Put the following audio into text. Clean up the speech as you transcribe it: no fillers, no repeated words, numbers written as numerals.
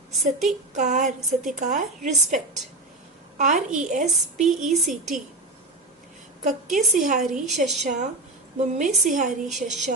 सतिकार, सतिकार, respect, RESPECT। Kakke सिहारी शशा, मम्मे सिहारी शशा।